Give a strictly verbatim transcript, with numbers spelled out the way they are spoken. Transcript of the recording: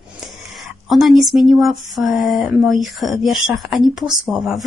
Ona nie zmieniła w moich wierszach ani pół słowa.